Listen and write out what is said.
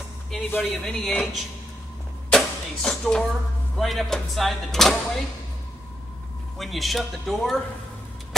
Anybody of any age, they store right up inside the doorway. When you shut the door,